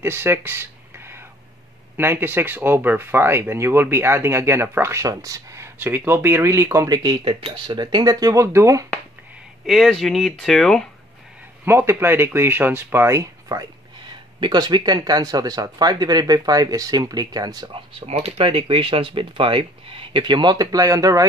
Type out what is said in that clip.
96 over 5, and you will be adding again a fractions. So it will be really complicated, class. So the thing that you will do is you need to multiply the equations by 5, because we can cancel this out. 5 divided by 5 is simply cancel. So multiply the equations with 5. If you multiply on the right,